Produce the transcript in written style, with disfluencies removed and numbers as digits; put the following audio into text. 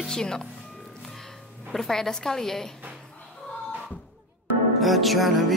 Cappuccino. Berfaedah sekali ya. Not tryna be.